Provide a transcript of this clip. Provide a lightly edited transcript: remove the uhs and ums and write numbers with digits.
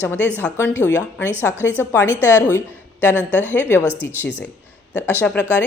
त्याच्यामध्ये झाकण ठेवूया आणि साखरेचं पाणी तयार होईल, त्यानंतर हे व्यवस्थित शिजेल. तर अशा प्रकारे.